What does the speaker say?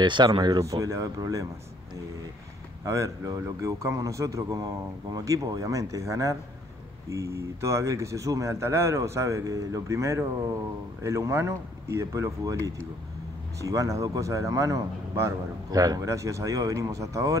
Desarma el grupo. Suele haber problemas. A ver, lo que buscamos nosotros como equipo, obviamente, es ganar. Y todo aquel que se sume al taladro sabe que lo primero es lo humano y después lo futbolístico. Si van las dos cosas de la mano, bárbaro. Como gracias a Dios venimos hasta ahora.